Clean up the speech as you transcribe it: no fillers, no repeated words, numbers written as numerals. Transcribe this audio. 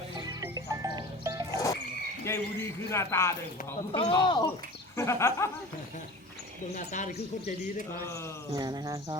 ใจบุดีคือหน้าตาเลยของ เบื้องหน้าตานี่คือคนใจดีได้ไหม เนี่ยนะคะก็